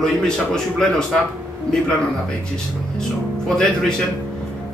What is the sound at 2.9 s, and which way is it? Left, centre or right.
Speech, centre.